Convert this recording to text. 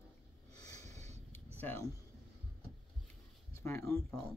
So, it's my own fault.